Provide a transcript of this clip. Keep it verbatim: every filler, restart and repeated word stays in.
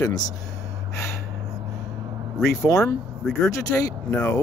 Reform? Regurgitate? No.